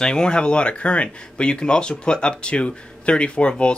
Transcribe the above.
Now you won't have a lot of current, but you can also put up to 34 volts.